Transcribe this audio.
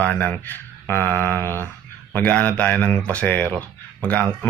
Ng mag-aano tayo ng pasero.